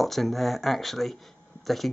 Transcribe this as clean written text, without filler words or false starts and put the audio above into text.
In there, actually, they could.